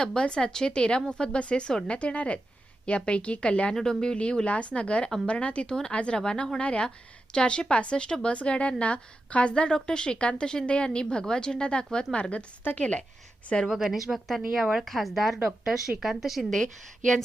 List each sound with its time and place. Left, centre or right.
0.0 s a woman's voice: centre
3.8 s a woman's voice: centre
13.7 s speech: centre
16.4 s a woman's voice: centre